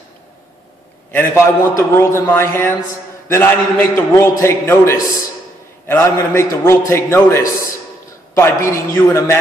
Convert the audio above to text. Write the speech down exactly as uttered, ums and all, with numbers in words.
And if I want the world in my hands, then I need to make the world take notice. And I'm gonna make the world take notice by beating you in a match.